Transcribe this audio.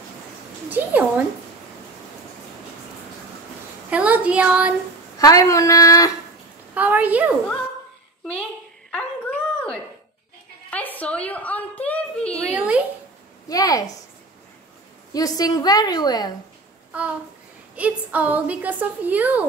Jiyeon? Hello, Jiyeon. Hi, Mona. How are you? Oh, me? I'm good. I saw you on TV. Really? Yes. You sing very well. Oh, it's all because of you.